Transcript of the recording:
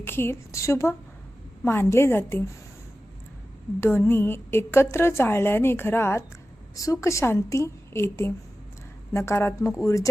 देखील शुभ मानले जाते. दोन्ही एकत्र जाळल्याने घरात सुख शांती येते. नकारात्मक ऊर्जा.